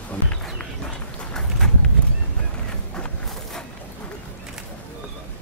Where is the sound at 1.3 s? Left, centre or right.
Centre.